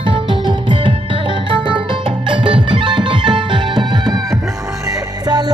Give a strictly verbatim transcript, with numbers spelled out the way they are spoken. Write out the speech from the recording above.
(no speech)